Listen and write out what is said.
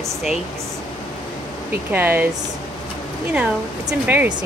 Mistakes because, you know, it's embarrassing.